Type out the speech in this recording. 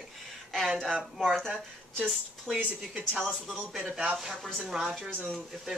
And Martha, just please, if you could tell us a little bit about Peppers and Rogers and if there's